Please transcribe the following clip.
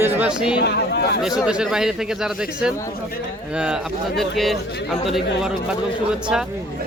দেশবাসী, দেশ ও দেশের বাইরে থেকে যারা দেখছেন, আপনাদেরকে আন্তরিক মোবারকবাদ এবং শুভেচ্ছা।